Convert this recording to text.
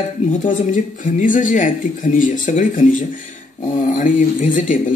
महत्त्वाचं म्हणजे खनिजं जी आहेत ती खनिजं, सगळी खनिजं आणि व्हेजिटेबल.